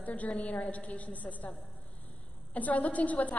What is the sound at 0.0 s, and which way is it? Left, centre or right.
A woman's voice, left.